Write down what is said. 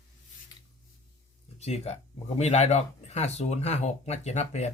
FC ก็มันก็มีหลายดอก 50 56 57 58